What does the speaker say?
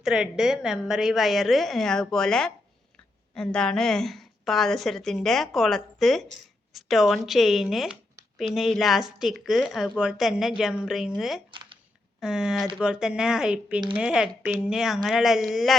Thread, memory വയറ്, അതുപോലെ എന്താണ് പാദസരത്തിന്റെ കൊളത്ത്, സ്റ്റോൺ ചെയിന്, പിന്നെ ഇലാസ്റ്റിക്, അതുപോലെ തന്നെ ജംറിങ്, അതുപോലെ തന്നെ ഹൈ പിന്ന്, ഹെഡ് പിന്ന്, അങ്ങനെയുള്ള എല്ലാ.